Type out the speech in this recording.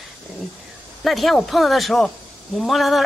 那天我碰到的时候，我摸了他。